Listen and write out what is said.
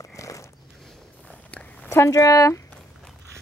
Tundra.